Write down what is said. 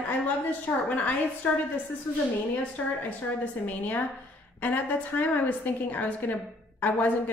I love this chart. When I started this, this was a Mania start. I started this in Mania. And at the time I was thinking I wasn't